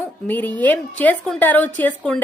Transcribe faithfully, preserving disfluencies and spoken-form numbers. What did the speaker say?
మీరు ఏం చేసుకుంటారో చేసుకోండి.